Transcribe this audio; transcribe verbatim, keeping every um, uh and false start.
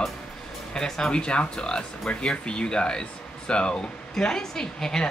Hit us up. Reach out to us. We're here for you guys. So. Did I just say hit